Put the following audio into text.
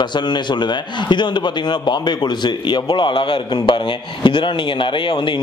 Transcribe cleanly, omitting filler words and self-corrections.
ஸ்பெஷல்னே சொல்லுவேன். இது வந்து பார்த்தீங்கன்னா பாம்பே கொலுசு எவ்வளோ அழகாக இருக்குன்னு பாருங்க. இதெல்லாம் நீங்கள் நிறைய வந்து.